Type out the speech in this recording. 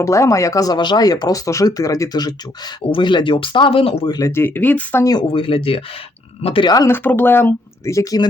Проблема, яка заважає просто жити і радіти життю у вигляді обставин, у вигляді відстані, у вигляді матеріальних проблем, які не